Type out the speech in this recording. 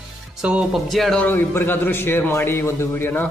So PUBG ಆಡೋರು ಇಬ್ಬರಿಗಾದರೂ share ಮಾಡಿ ಒಂದು ವಿಡಿಯೋನ.